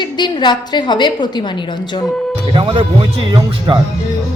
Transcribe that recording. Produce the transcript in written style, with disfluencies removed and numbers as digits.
দিন রাত্রে হবে প্রতিমা নিরঞ্জন। এটা আমাদের বইচি ইয়ংস্টার।